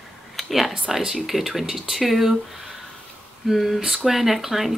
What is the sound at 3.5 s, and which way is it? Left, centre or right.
Speech, centre.